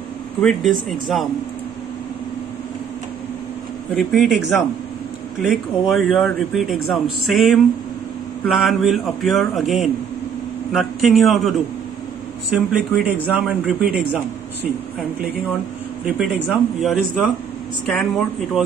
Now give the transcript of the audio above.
Quit this exam. Repeat exam. Click over here, repeat exam. Same plan will appear again. Nothing you have to do. Simply quit exam and repeat exam. See, I am clicking on repeat exam. Here is the scan mode. It was.